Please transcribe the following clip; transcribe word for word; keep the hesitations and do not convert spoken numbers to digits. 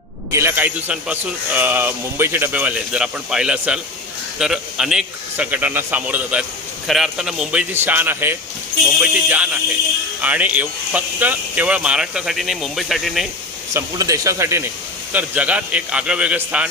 गेल्या काही दिवसांपासून अ, मुंबईचे डबेवाले जर आपण पाहिलं असाल तर अनेक संकटांना सामोरं जात आहेत. खऱ्या अर्थानं मुंबईची शान आहे, मुंबईची जान आहे आणि एव- फक्त केवळ महाराष्ट्रासाठी नाही, मुंबईसाठी नाही, संपूर्ण देशासाठी नाही, तर जगात एक आगळं वेगळं स्थान.